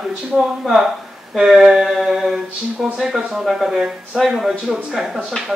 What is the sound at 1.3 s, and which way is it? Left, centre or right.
A man's voice, centre.